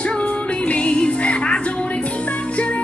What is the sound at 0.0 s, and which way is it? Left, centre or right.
Music, left.